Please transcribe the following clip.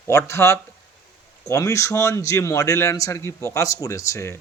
অর্থাৎ কমিশন যে model answer কি প্রকাশ করেছে,